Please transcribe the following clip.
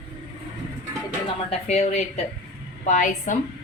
ഇത് നമ്മുടെ ഫേവറേറ്റ് പായസം.